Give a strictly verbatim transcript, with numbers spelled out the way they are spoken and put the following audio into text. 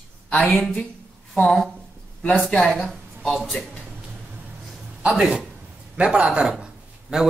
I N G form plus क्या आएगा, object. अब देखो मैं पढ़ाता रहूंगा, मैं।